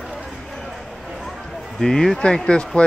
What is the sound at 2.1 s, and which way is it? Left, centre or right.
Speech, left.